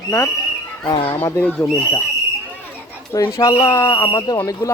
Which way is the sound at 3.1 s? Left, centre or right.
Left.